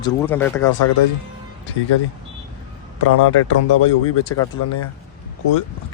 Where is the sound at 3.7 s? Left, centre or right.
Left.